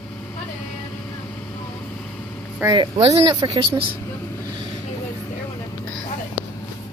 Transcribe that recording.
Wasn't it for Christmas? Yep. I was there when I got it.